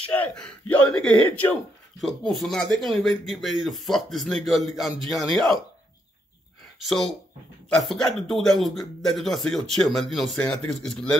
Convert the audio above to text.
Shit. Yo, the nigga hit you. So, boom, so now they're gonna get ready to fuck this nigga Gianni up. So I forgot the dude that was that I said, yo, chill, man. You know what I'm saying? I think it's let